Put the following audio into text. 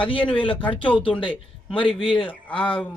15,000 ఖర్చు అవుతుండే. మరి ఆ